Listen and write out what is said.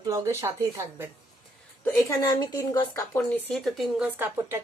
ব্লগের সাথেই থাকবেন। তো এখানে আমি 3 গজ কাপড় নিছি। তো 3 গজ কাপড়টা।